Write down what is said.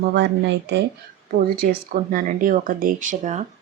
అమ్మవారిని అయితే పూజ చేసుకుంటున్నానండి ఒక దీక్షగా.